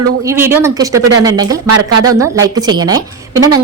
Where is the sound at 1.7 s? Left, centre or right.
Right.